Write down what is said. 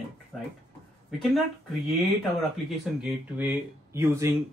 Right? We cannot create our application gateway using